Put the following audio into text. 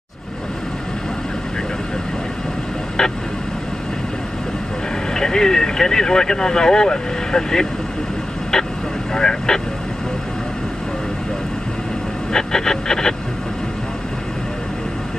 Kenny's working on the O at 50. Okay.